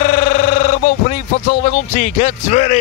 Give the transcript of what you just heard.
Opening van Tol, daar komt hij. Get ready.